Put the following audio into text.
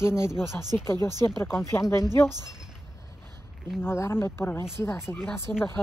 Tiene Dios, así que yo siempre confiando en Dios y no darme por vencida, seguir haciendo.